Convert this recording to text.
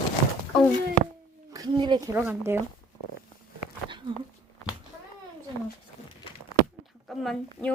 그늘에 들어간대요. 하는 냄새 나겠어. 잠깐만요.